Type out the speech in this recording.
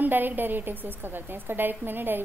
हम direct derivative से इसका करते हैं। इसका डायरेक्ट मैंने।